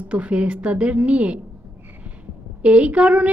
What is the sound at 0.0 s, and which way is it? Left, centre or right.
A woman's voice, right.